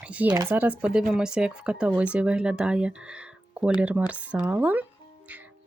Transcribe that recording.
Є. Зараз подивимося, як в каталозі виглядає колір Марсала.